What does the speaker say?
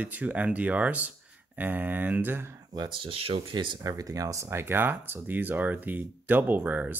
The two MDRs, and let's just showcase everything else I got. So these are the double rares.